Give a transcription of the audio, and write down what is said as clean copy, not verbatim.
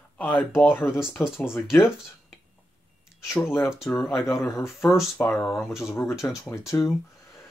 I bought her this pistol as a gift shortly after I got her her first firearm, which is a Ruger 10/22.